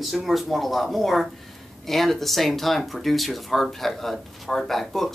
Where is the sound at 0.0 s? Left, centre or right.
Centre.